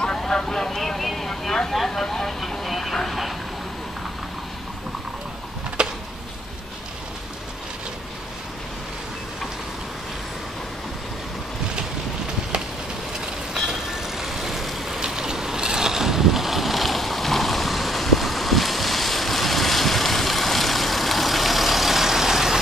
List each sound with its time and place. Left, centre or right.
0.4 s vehicle: centre
1.7 s speech: centre
5.8 s a sound: right
13.7 s vehicle: centre
15.0 s vehicle: centre